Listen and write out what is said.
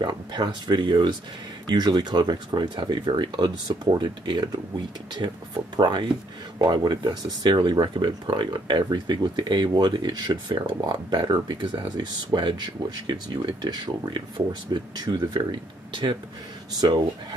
About in past videos, usually convex grinds have a very unsupported and weak tip for prying. While I wouldn't necessarily recommend prying on everything with the A1, it should fare a lot better because it has a swedge, which gives you additional reinforcement to the very tip. So